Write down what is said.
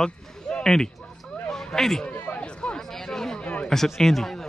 Andy. Andy. I said Andy.